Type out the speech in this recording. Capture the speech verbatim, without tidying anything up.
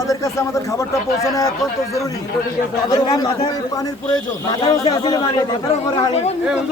তাদের কাছে আমাদের খাবারটা পৌঁছানো একান্ত জরুরি। তাদের ওখানে খুবই পানির প্রয়োজন। মাথার উপরে।